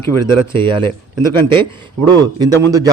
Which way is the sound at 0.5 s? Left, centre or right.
Centre.